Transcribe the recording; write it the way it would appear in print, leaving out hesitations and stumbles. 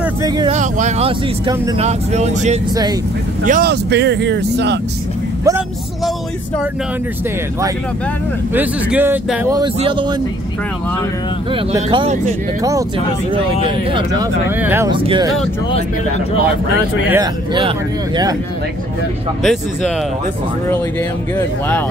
Figured out why Aussies come to Knoxville and shit and say, y'all's beer here sucks. But I'm slowly starting to understand. Like, this is good. That, what was the other one? Crown Lager. The Carlton. The Carlton was really good. Yeah, that was good. Carlton Dry's better than dry. Yeah. This is really damn good. Wow.